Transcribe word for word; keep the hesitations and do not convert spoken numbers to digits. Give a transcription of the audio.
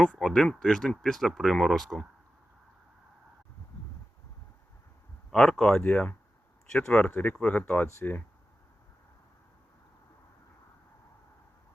Один тиждень після приморозку. Аркадія. Четвертий рік вегетації.